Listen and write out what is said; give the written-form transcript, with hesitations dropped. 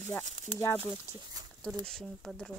Яблоки, которые еще не подросли.